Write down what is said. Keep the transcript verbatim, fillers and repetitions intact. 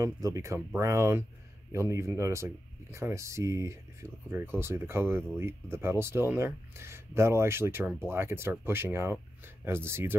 They'll become brown. You'll even notice, like, you can kind of see, if you look very closely, the color of the, le- the petal still in there. That'll actually turn black and start pushing out as the seeds are.